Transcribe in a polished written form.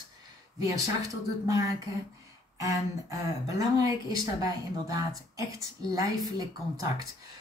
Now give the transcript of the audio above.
Weer zachter doet maken. En belangrijk is daarbij inderdaad echt lijfelijk contact.